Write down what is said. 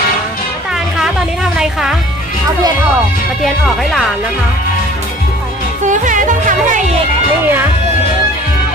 อาจารย์คะ ตอนนี้ทำอะไรคะ เอาเทียนออก เอาเทียนออกให้หลานนะคะ ซื้อให้ต้องทำให้อีก นี่นะ